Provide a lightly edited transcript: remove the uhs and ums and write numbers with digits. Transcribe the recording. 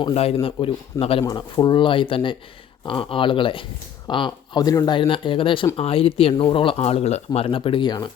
ഉണ്ടായിരുന്ന ഒരു നഗരമാണ്. ഫുള്ളായി തന്നെ ആളുകളെ, അതിലുണ്ടായിരുന്ന ഏകദേശം 1800-ഓളം ആളുകൾ മരണപ്പെടുകയാണ്.